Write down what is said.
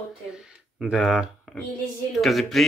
Да. Или зеленым. Скажи,